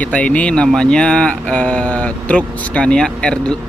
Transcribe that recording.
Kita ini namanya truk Scania R.